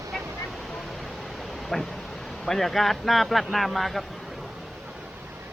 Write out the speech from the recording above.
บรรยากาศน่าปลัดน้ำมาครับ